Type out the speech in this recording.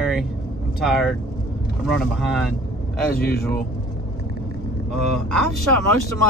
I'm tired. I'm running behind, as usual. I've shot most of my